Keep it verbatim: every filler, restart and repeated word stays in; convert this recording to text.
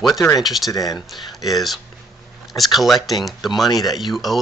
What they're interested in is, is collecting the money that you owe.